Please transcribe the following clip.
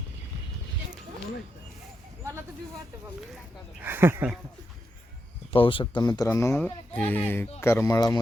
मला तर भी वाटतं बा, मी नाही काढत. पाहू शकता मित्रांनो, हे करमाळा.